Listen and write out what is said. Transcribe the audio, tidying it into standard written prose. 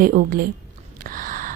Ogle.